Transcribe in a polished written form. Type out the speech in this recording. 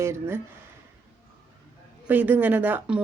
അപ്പോൾ ഇതിങ്ങനെ.